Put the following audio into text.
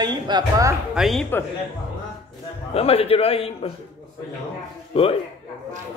A ímpar, a par, a ímpar. Não, mas já tirou a ímpar. Foi?